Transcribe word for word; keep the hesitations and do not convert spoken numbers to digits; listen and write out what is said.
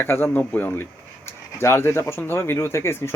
এক হাজার নব্বই অনলি। যার যেটা পছন্দ হবে ভিডিও থেকে স্ক্রিনশট।